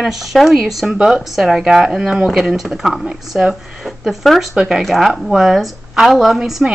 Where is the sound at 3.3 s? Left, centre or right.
Centre.